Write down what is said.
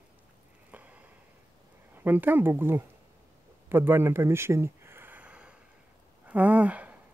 Вон там в углу, в подвальном помещении.